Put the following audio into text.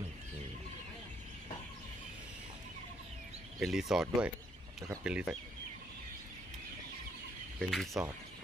เป็นรีสอร์ทด้วยนะครับเป็นรีสอร์ท